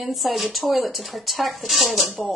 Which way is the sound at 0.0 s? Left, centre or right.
Centre.